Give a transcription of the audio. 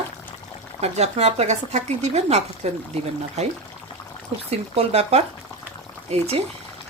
আর যে আপনার আপনার কাছে থাকলে দিবেন, না থাকলে দিবেন না ভাই, খুব সিম্পল ব্যাপার। এই যে।